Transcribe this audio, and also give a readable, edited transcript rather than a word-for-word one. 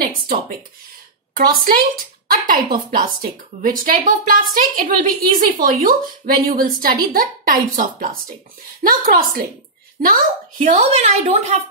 Next topic. Crosslinked, a type of plastic. Which type of plastic? It will be easy for you when you will study the types of plastic. Now, crosslinked. Now, here when I don't have